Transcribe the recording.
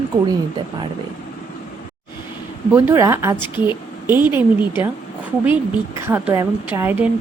করে নিতে পারবে। বন্ধুরা, আজকে এই রেমেডিটা খুবই বিখ্যাত এবং ট্রাইড অ্যান্ড